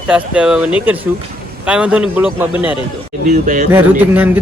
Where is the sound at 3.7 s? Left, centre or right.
Centre.